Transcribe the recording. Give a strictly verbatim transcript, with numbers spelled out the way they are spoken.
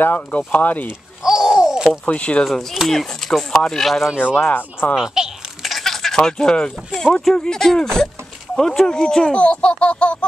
Out and go potty. Oh. Hopefully she doesn't pee, go potty right on your lap, huh? Huh, Chug? Huh, Chuggy Chug? Huh, Chuggy Chug?